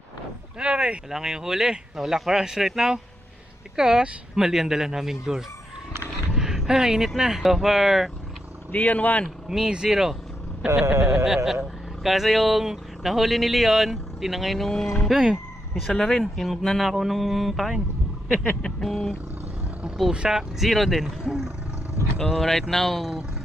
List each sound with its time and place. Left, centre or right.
0.6 s speech: centre
8.7 s speech: left
9.5 s speech: centre
10.9 s a sound: right
11.2 s speech: centre
20.1 s speech: centre
22.2 s speech: centre